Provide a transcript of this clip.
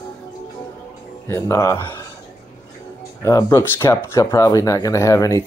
And Brooks Koepka probably not going to have any.